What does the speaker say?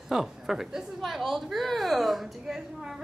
Oh, perfect. This is my old room. Do you guys remember?